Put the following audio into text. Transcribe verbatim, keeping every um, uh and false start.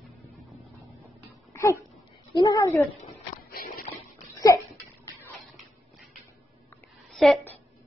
Hey, you know how to do it. Sit. Sit.